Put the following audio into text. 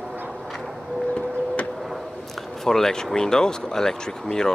Four electric windows, got electric mirror.